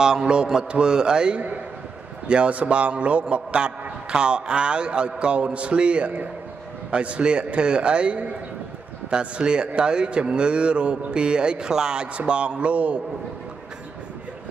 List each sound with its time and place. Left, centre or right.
0.0 s a man's voice: centre; by 13.0 s right